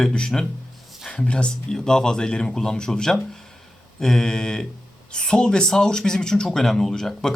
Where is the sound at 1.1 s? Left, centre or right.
Left.